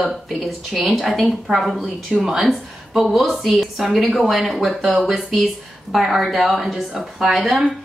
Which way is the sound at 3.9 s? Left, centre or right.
Centre.